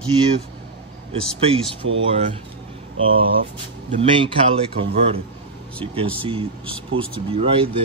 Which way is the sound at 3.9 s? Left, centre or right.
Right.